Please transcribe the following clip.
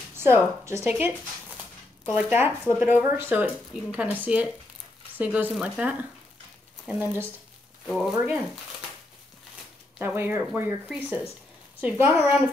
So just take it, go like that, flip it over so you can kind of see it. So it goes in like that, and then just go over again. That way where your crease is. So you've gone around a